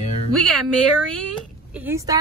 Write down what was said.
We got married. He started.